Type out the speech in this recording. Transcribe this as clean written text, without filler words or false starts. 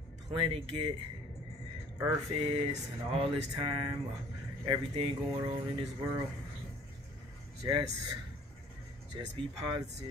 Planet get, Earth is, and all this time, everything going on in this world, just be positive.